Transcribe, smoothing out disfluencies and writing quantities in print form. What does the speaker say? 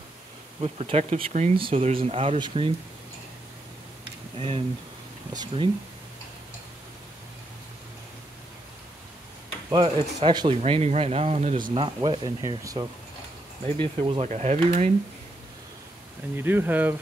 With protective screens, so there's an outer screen and a screen. But it's actually raining right now and it is not wet in here, so maybe if it was like a heavy rain. And you do have